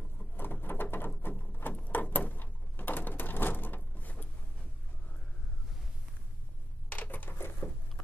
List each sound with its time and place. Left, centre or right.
0.2 s pigeon: left
1.5 s a sound: left
6.9 s coin: left